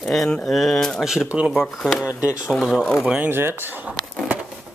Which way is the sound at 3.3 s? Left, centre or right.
Right.